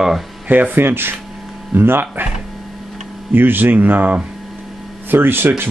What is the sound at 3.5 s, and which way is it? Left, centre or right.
Speech, right.